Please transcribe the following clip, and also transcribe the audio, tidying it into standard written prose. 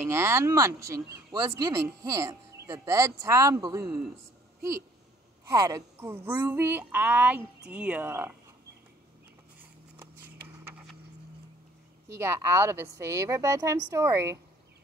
And munching was giving him the bedtime blues. Pete had a groovy idea. He got out of his favorite bedtime story.